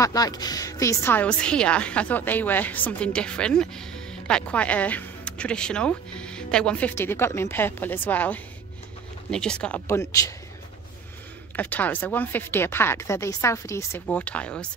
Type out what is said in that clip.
Like these tiles here, I thought they were something different, like quite a traditional. They're 150, they've got them in purple as well. And they've just got a bunch of tiles. They're 150 a pack. They're the self-adhesive wall tiles.